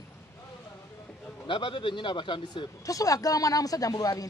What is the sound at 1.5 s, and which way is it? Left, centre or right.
Speech, left.